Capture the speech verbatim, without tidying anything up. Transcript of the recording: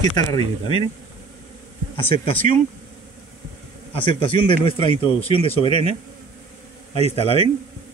Aquí está la reinita, miren. Aceptación. Aceptación de nuestra introducción de soberana. Ahí está, ¿la ven?